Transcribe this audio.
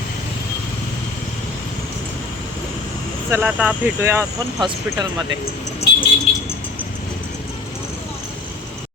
चला आता भेटूया आपण हॉस्पिटलमध्ये.